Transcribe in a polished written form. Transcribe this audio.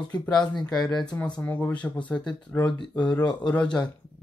Praznika i recimo sam mogao više posvetiti.